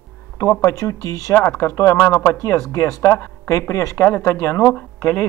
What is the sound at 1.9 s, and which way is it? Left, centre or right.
Speech, left.